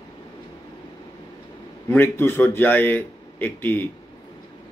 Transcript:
মৃত্যুশয্যায় একটি।